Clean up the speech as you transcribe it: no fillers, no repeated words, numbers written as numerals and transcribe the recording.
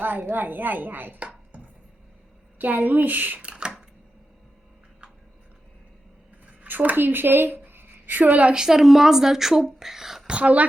Vay vay vay vay. Gelmiş. Çok iyi bir şey. Şöyle arkadaşlar, Mazda çok parlak.